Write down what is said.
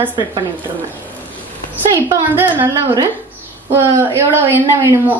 Spread பண்ணி விட்டுருங்க. So இப்போ வந்து நல்ல ஒரு எவ்வளோ எண்ணெய் வேணுமோ.